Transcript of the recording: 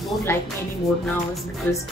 Don't like me anymore now is because